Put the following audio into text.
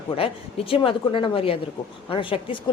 கூட நிச்சயமாக அதுக்குண்டான மரியாதை இருக்கும். ஆனால் சக்தி ஸ்கூல்.